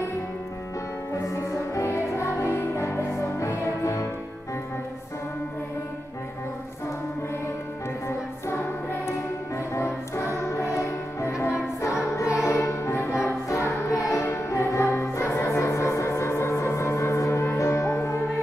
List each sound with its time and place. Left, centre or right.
1.1 s music: left
9.8 s music: left